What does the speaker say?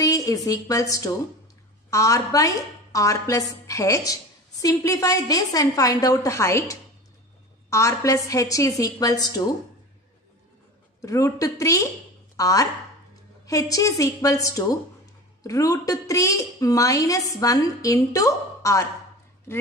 Is equals to R by R plus H. Simplify this and find out height. R plus H is equals to root 3 R. H is equals to root 3 minus 1 into R.